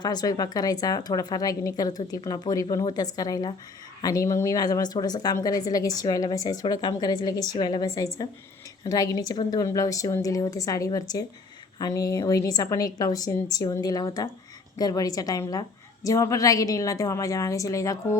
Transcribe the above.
फार स्वयंपाक करायचा, थोडाफार रागिणी करत होती, पुन्हा पोरी पण होत्याच करायला. आणि मग मी माझं माझं थोडंसं काम करायचं, लगेच शिवायला बसायचं, थोडं काम करायचं, लगेच शिवायला बसायचं. रागिणीचे पण दोन ब्लाऊज शिवून दिले होते साडीवरचे आणि वहिनीचा पण एक ब्लाऊज शिवून दिला होता गडबडीच्या टाईमला. जेव्हा पण रागिणी येईल ना, तेव्हा माझ्या मागे शिलाईचा खूप.